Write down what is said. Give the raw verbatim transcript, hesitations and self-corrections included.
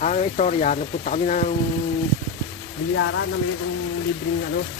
Ang istorya, nagpunta kami ng bilyaran na mayroong libreng ano,